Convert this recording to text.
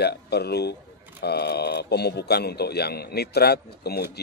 Tidak perlu pemupukan untuk yang nitrat, kemudian.